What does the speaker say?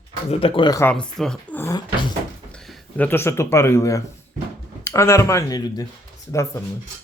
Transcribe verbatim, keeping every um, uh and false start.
За такое хамство. За то, что тупорылые. А нормальные люди всегда со мной.